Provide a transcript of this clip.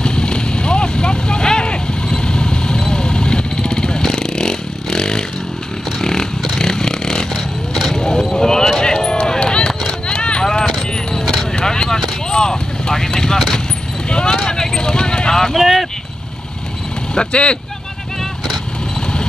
よし、頑張れ。素晴らしい。素晴らしい。しっかりマシンを上げてきます。頑張れ。タッチ。